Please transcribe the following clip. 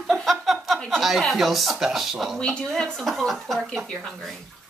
I feel special. We do have some pulled pork if you're hungry.